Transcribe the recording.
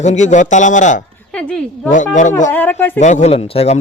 এখন কি ঘর তালা মারা? হ্যাঁ জি। ঘর খোলেন।